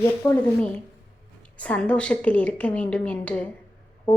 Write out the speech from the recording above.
எப்பொழுதுமே சந்தோஷத்தில் இருக்க வேண்டும் என்று.